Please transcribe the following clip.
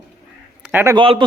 একটা গল্প।